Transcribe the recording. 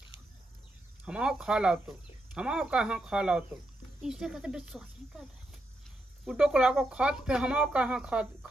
हमाओ खा लाओ तो, हमाओ कहाँ खा लाओ तो। इससे कहते विश्वास नहीं कर रहे। वो डोकरा को खात, फिर हमाओ कहाँ खा।